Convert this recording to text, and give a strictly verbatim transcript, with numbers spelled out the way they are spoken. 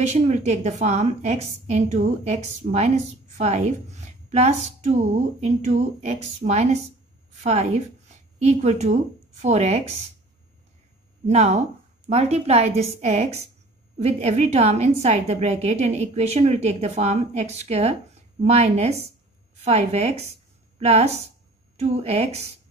Equation will take the form x into x minus five plus two into x minus five equal to four x. Now multiply this x with every term inside the bracket and equation will take the form x square minus five x plus two x.